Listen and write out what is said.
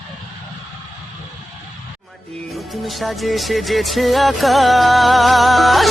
নতুন সাজে সেজেছে আকাশ।